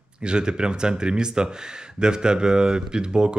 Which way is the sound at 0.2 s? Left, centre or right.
Right.